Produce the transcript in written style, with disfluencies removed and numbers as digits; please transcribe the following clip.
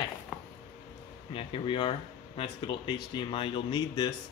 Yeah, here we are. Nice little HDMI. You'll need this.